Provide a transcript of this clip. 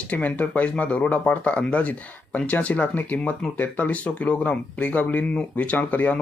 એન્ટરપ્રાઇઝમાં દરોડા પાડતા અંદાજિત 85 લાખની કિંમતનું 4300 કિલોગ્રામ પ્રીગાબલિનનું વેચાણ કર્યાનો.